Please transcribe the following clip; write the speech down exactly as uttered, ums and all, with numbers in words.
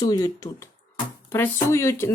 Працюють тут. Працюють.